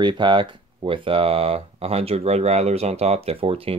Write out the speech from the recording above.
Repack with 100 red rattlers on top, the 14